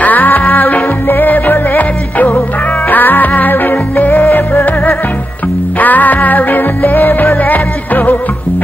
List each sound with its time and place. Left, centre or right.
0.0 s music: left
5.8 s music: left